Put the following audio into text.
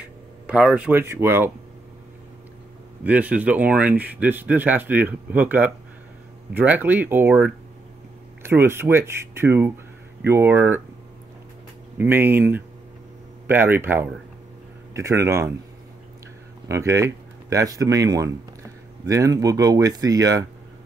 Power switch. Well, this is the orange. This has to hook up directly or through a switch to your main battery power to turn it on. Okay, that's the main one. Then we'll go with the